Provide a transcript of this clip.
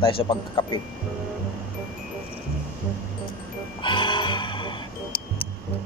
Tayo sa pagkakape.